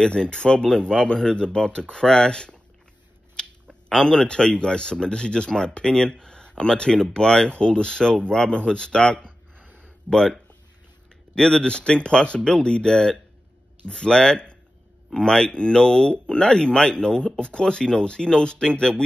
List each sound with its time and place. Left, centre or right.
0.0 s speech: left
3.4 s a sound: centre
3.9 s speech: centre